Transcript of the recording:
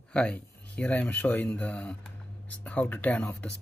Hi, here I am showing the how to turn off the